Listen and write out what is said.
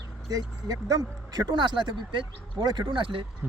ते एकदम खेटून असला ते बिबटे, पोळं खेटून असले.